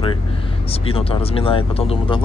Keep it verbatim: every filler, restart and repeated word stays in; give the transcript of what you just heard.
Спину там разминает. Потом думаю, да.